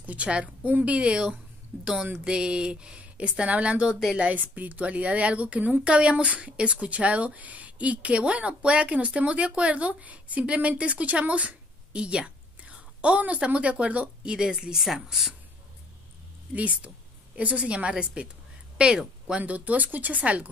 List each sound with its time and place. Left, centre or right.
0.0 s a woman's voice: right
1.7 s speech: right
2.2 s speech: centre
4.3 s speech: right
14.3 s speech: centre
16.5 s speech: right
19.4 s speech: right